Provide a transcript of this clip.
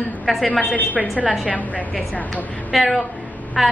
Kasi mas expert sila syempre kaysa ako. Pero,